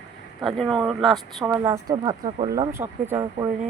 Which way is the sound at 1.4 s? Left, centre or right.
Centre.